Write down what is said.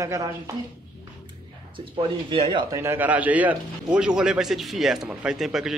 Na garagem aqui. Vocês podem ver aí, ó, tá aí na garagem aí, ó. Hoje o rolê vai ser de Fiesta, mano. Faz tempo aí que a